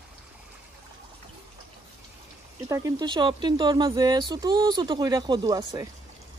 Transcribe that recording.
ইটা কিন্তু সব টিন্তর মাঝে ছোট ছোট কইরা কদু আছে।